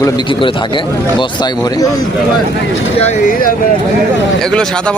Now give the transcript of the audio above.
বিক্রি করে থাকে বস্তায় ভরে। এগুলো সাদা।